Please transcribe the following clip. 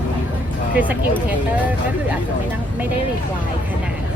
คือ skill tester ก็คืออาจจะไม่ได้ require ขนาด